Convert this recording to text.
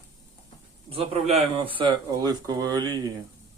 Заправляємо все оливковою олією.